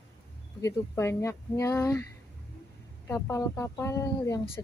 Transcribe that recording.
Begitu banyaknya kapal-kapal yang